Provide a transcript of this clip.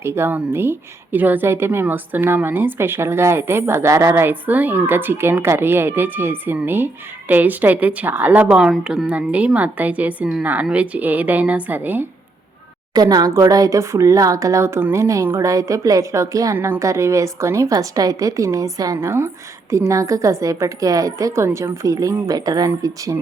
హ్యాపీగా ఉంది. ఈరోజు అయితే మేము వస్తున్నామని స్పెషల్గా అయితే బగారా రైస్ ఇంకా చికెన్ కర్రీ అయితే చేసింది. టేస్ట్ అయితే చాలా బాగుంటుందండి మా అత్తయ్య చేసిన నాన్ వెజ్ ఏదైనా సరే. ఇంకా నాకు కూడా అయితే ఫుల్ ఆకలి అవుతుంది. నేను కూడా అయితే ప్లేట్లోకి అన్నం కర్రీ వేసుకొని ఫస్ట్ అయితే తినేసాను. తిన్నాక కాసేపటికి అయితే కొంచెం ఫీలింగ్ బెటర్ అనిపించింది.